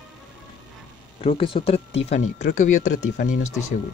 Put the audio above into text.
Creo que es otra Tiffany. Creo que vi otra Tiffany, no estoy seguro.